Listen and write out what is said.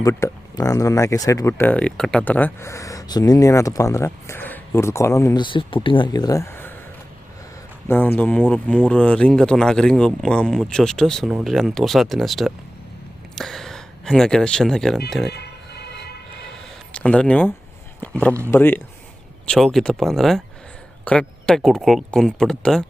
ಬಿಟ್ಟು, ಅಂದ್ರೆ ನಾಲ್ಕೈದು ಸೈಡ್ ಬಿಟ್ಟು ಕಟ್ಟತ್ತಾರ. ಸೊ ನಿನ್ನೆ ಏನಾತಪ್ಪ ಅಂದ್ರೆ, ಇವ್ರದ್ದು ಕಾಲಮ್ ನಿಂದ್ರಿಸಿ ಪುಟ್ಟಿಂಗ್ ಹಾಕಿದ್ರೆ ನಾ ಒಂದು ಮೂರು ಮೂರು ರಿಂಗ್ ಅಥವಾ ನಾಲ್ಕು ರಿಂಗ್ ಮುಚ್ಚೋಷ್ಟು. ಸೊ ನೋಡಿರಿ, ಅಂತ ತೋರ್ಸಾತ್ತೀನಿ ಅಷ್ಟೆ, ಹೆಂಗೆ ಹಾಕ್ಯಾರ, ಎಷ್ಟು ಚಂದ ಹಾಕ್ಯಾರ ಅಂತೇಳಿ. ಅಂದ್ರೆ ನೀವು ಬರೋಬ್ಬರಿ ಚೌಕ್ ಇತ್ತಪ್ಪ ಅಂದ್ರೆ ಕರೆಕ್ಟಾಗಿ ಕುಂತ್ಬಿಡುತ್ತೆ.